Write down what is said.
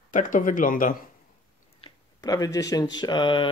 Tak to wygląda. Prawie 10.